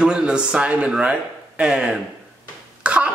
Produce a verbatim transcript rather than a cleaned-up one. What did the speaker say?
Doing an assignment, right? And